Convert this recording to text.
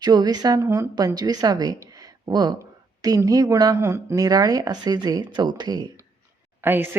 24हून 25वे व तिन्ही गुणाहून निराळे असे जे चौथे. ऐसे.